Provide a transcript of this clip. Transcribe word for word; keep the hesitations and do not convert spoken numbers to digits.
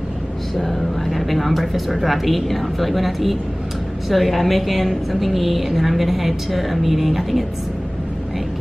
So I gotta make my own breakfast or go out to eat, and I don't feel like going out to eat. So yeah, I'm making something to eat, and then I'm gonna head to a meeting. I think it's like